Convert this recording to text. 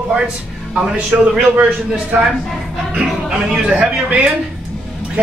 Parts. I'm going to show the real version this time. I'm going to use a heavier band.